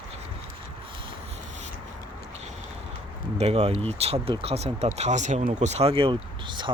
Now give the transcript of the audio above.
내가 이 차들 카센터 다 세워놓고 4개월.